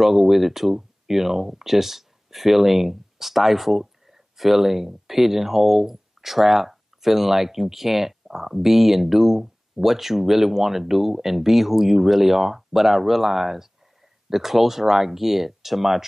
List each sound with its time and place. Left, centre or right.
0.0 s speech: centre